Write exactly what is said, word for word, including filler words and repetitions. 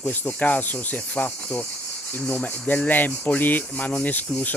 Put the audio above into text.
Questo caso si è fatto il nome dell'Empoli, ma non escluso.